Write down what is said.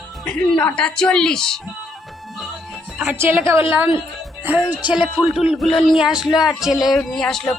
9:40। আর ছেলেকে বললাম, ছেলে ফুল টুলগুলো নিয়ে আসলো, আর ছেলে নিয়ে আসলো।